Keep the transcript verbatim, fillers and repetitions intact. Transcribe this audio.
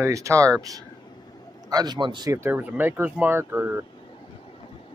These tarps, I just wanted to see if there was a maker's mark or.